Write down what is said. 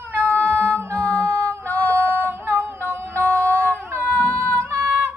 Nong, nong, nong, nong, nong, nong, nong, nong.